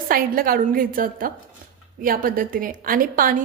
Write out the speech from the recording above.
साईडला काढून घ्यायचं आता या पद्धतीने आणि पाणी.